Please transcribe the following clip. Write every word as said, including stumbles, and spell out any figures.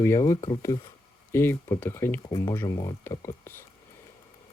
Я викрутив, і потихеньку можемо отак от.